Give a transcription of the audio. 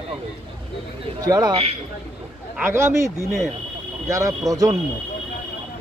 যারা আগামী দিনের যারা প্রজন্ম।